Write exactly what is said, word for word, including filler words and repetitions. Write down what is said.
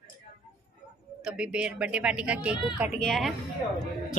तो अभी birthday party का केक कट गया है।